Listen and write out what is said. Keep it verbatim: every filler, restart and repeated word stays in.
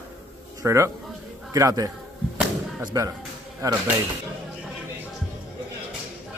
Straight up. Get out there. That's better. That a baby.